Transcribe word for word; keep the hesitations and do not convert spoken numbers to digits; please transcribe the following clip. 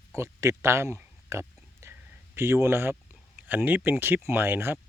กดติดตามกับ พียูนะครับ อันนี้เป็นคลิปใหม่นะครับ